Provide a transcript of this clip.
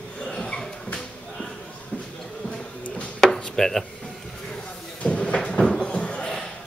It's better.